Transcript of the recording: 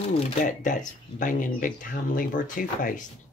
Ooh, that's banging big time Libra Too Faced.